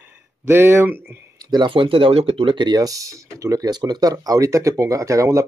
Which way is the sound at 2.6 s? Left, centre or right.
Right.